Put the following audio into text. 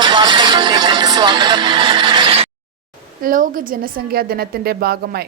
വാർത്തകളിലേക്ക് സ്വാഗതം. ലോക ജനസംഖ്യാ ദിനത്തിന്റെ ഭാഗമായി.